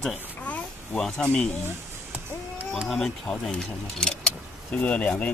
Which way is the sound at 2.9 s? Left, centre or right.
Centre.